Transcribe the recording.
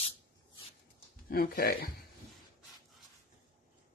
Okay.